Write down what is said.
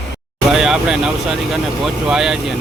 ભાઈ, આપણે નવસારી કને પહોંચવા આવ્યા છીએ.